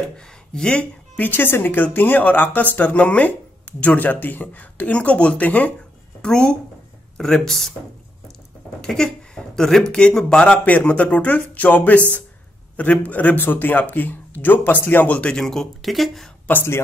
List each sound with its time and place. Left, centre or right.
0.5 s speech: centre
8.8 s speech: centre
16.5 s speech: centre